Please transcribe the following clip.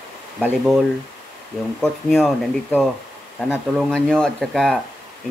Volleyball. Yung coach nyo nandito. Sana tulungan nyo at saka.